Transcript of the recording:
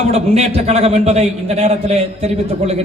முன்னேற்ற கழகம் என்பதை இந்த நேரத்தில் தெரிவித்துக் கொள்கிறேன்.